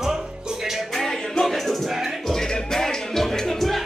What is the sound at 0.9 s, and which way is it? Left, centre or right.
Music, centre.